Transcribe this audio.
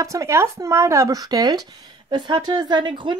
Habe zum ersten Mal da bestellt. Es hatte seine Gründe.